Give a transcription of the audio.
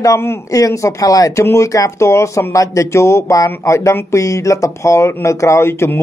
ដំអៀងសុផាឡែតជំនួយការផ្ទាល់សម្ដេចតេជោបានឲ្យដឹងពីលទ្ធផលនៅក្រោយជំនួប។